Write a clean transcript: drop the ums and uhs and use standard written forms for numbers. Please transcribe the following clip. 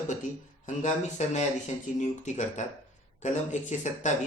राष्ट्रपती हंगामी सरन्यायाधीशांची नियुक्ती करतात. कलम 127.